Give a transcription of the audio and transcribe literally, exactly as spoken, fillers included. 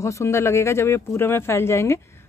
बहुत सुंदर लगेगा जब ये पूरे में फैल जाएंगे।